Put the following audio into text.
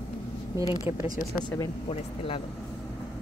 Miren qué preciosas se ven por este lado.